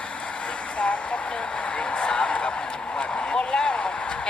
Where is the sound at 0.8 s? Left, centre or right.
Left.